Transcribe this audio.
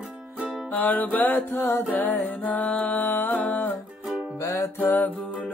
আর ব্যথা দেয় না, ব্যথাগুলো।